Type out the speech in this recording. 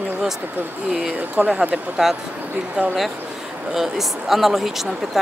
Виступив і колега-депутат Більда Олег із аналогічним питанням.